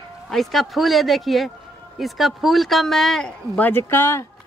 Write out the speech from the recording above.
और इसका फूल ये देखिए, इसका फूल का मैं बजका।